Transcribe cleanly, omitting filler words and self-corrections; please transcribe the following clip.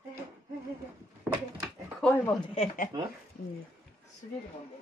怖いもんね。うん。滑るもんね。